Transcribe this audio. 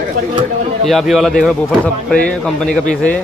ये आप ये वाला देख रहे हो बूफर सब कंपनी का पीस है।